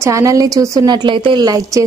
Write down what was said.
ఛానల్ని చూస్తున్నట్లయితే లైక్ చేసి.